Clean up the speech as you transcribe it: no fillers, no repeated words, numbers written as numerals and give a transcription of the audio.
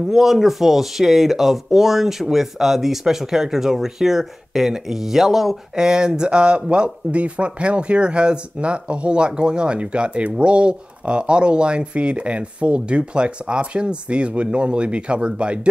Wonderful shade of orange with the special characters over here in yellow. And well, the front panel here has not a whole lot going on. You've got a roll, auto line feed, and full duplex options. These would normally be covered by